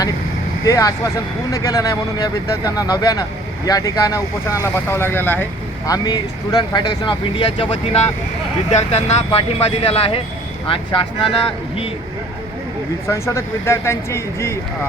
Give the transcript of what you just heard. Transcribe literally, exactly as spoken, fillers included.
आणि ते आश्वासन पूर्ण केलं नाही म्हणून या विद्यार्थ्यांना नव्यानं या ठिकाणी उपोषणाला बसावं लागलेलं आहे. आम्ही student federation of इंडियाच्या वतीनं विद्यार्थ्यांना पाठिंबा दिलेला आहे आणि शासनानं ही संशोधक विद्यार्थ्यांची जी अ,